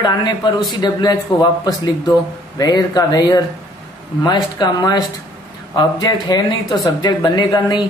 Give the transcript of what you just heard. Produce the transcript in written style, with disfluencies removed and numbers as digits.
आने पर उसी WH को वापस लिख दो। वेयर का वेयर, मस्ट का मस्ट, ऑब्जेक्ट है नहीं तो सब्जेक्ट बनेगा नहीं।